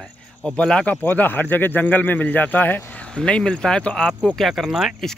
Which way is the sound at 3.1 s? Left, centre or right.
Centre.